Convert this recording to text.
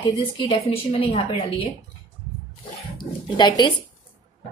Packages की definition मैंने यहाँ पे डाली है, that is.